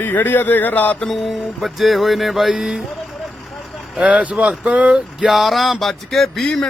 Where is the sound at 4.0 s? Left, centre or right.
Centre.